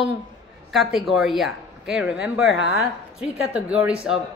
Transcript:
Kategorya. Okay, remember ha, three categories of